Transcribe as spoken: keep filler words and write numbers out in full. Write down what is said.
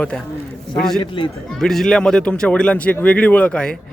होत्या. बीड जिल घेतले इथं. बीड जिल्ह्यामध्ये तुमच्या वडिलांची एक वेगळी ओळख आहे.